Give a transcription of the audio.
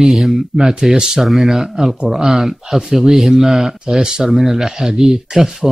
ما تيسر من القرآن، حفظيهم ما تيسر من الأحاديث. كف.